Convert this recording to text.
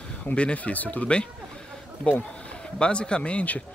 um benefício, tudo bem? Bom, basicamente,